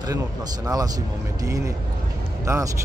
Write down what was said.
Trenutno se nalazimo u Medini. Danas.